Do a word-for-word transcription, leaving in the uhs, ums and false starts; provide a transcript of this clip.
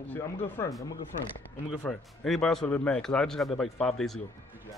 See, I'm a good friend. I'm a good friend. I'm a good friend. Anybody else would have been mad because I just got that bike five days ago.